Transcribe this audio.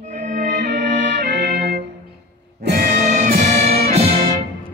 (no speech)